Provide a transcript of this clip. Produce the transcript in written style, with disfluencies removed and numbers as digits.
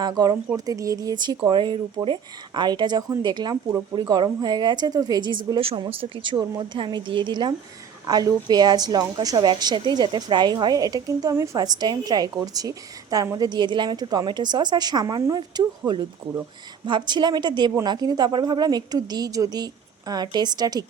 গরম করতে দিয়ে দিয়েছি কড়াইয়ের উপরে। আর এটা যখন দেখলাম পুরোপুরি গরম হয়ে গেছে, তো ভেজিসগুলো সমস্ত কিছু ওর মধ্যে আমি দিয়ে দিলাম। আলু, পেঁয়াজ, লঙ্কা সব একসাথেই যাতে ফ্রাই হয়। এটা কিন্তু আমি first time try করছি। তার মধ্যে দিয়ে দিলাম একটু টমেটো সস আর সামান্য একটু হলুদ গুঁড়ো। ভাবছিলাম এটা দেবো না, কিন্তু তারপর ভাবলাম একটু দিই, যদি টেস্টটা ঠিক।